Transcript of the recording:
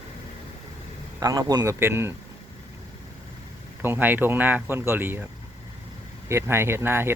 ฟังน้ำพุ่นก็เป็น ทงไฮทงหน้าคนเกาหลีครับ เฮ็ดไฮเฮ็ดหน้าเฮ็ด